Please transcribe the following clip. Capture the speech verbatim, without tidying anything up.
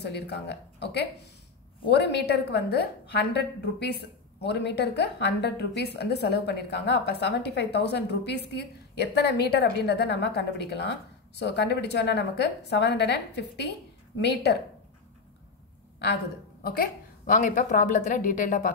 சொல்லியிருக்காங்க. ஓகே, ஒரு மீட்டருக்கு வந்து ஹண்ட்ரட் ருபீஸ், ஒரு மீட்டருக்கு ஹண்ட்ரட் ருபீஸ் வந்து செலவு பண்ணியிருக்காங்க. அப்போ seventy five thousand ருபீஸ்க்கு எத்தனை மீட்டர் அப்படின்றத நம்ம கண்டுபிடிக்கலாம். ஸோ கண்டுபிடிச்சோன்னா நமக்கு seven hundred and fifty metre ஆகுது. ஓகே, வாங்க இப்போ ப்ராப்ளத்தில் டீட்டெயிலாக பார்க்கலாம்.